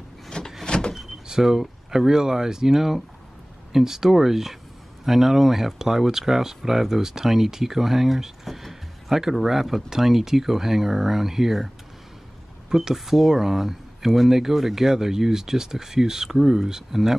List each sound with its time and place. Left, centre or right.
0.3 s door: left
0.7 s vehicle: left
1.2 s speech: centre
12.6 s a sound: centre
12.9 s speech: centre